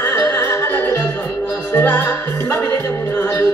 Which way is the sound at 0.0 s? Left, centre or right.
Left.